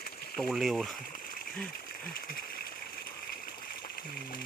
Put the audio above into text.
โตเร็ว